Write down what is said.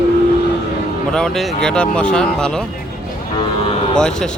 মোটামুটি get up মশান ভালো, বয়সে।